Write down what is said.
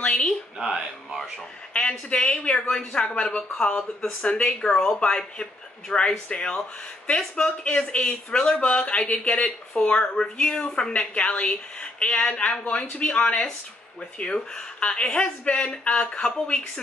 Lainey. And I'm Marshall. And today we are going to talk about a book called The Sunday Girl by Pip Drysdale. This book is a thriller book. I did get it for review from NetGalley, and I'm going to be honest with you. It has been a couple weeks since